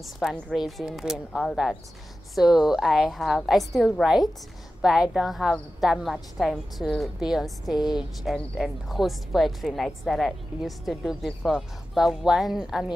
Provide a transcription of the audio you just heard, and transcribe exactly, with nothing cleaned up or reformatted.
Fundraising, doing all that. So I have, I still write, but I don't have that much time to be on stage and, and host poetry nights that I used to do before. But one, I mean,